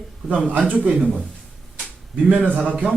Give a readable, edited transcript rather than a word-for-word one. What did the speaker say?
그 다음 안쪽에 있는 건 밑면은 사각형.